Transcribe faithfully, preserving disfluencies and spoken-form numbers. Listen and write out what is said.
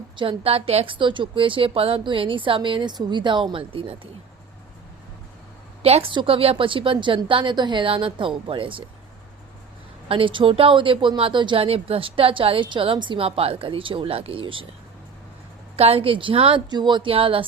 જનતા tax તો ચૂકવે છે, પરંતુ એની સામે એને સુવિધાઓ મળતી નથી. ટેક્સ ચૂકવ્યા પછી પણ જનતાને તો હેરાન જ થવું પડે છે. અને છોટાઉદેપુરમાં તો જાણે ભ્રષ્ટાચારે ચરમસીમા પાર કરી છે એવું લાગી રહ્યું છે, કારણ કે જ્યાં જુઓ ત્યાં.